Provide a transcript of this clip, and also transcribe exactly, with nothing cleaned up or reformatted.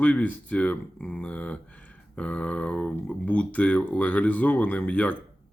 Можливість е, м, е, бути легалізованим як.